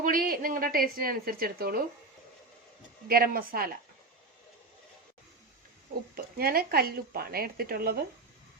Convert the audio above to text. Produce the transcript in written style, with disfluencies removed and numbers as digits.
പൊടി നിങ്ങളുടെ ടേസ്റ്റിനനുസരിച്ച് എടുത്തോളൂ. ഗരം മസാല, ഉപ്പ്, ഞാൻ കല്ലുപ്പാണ് എടുത്തിട്ടുള്ളത്.